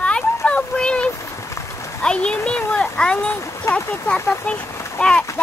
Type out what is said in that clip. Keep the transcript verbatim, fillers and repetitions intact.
I don't know really. Are you mean we're I'm gonna catch a type of fish that?